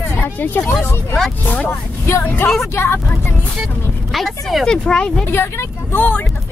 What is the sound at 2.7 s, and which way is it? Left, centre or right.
Speech, left.